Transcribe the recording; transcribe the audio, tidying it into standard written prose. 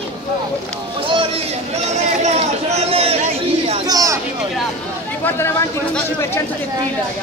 Li portano avanti l'11% del PIL, ragazzi.